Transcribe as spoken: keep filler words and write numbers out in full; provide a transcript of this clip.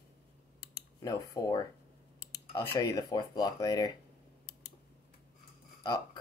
No, four. I'll show you the fourth block later. Oh,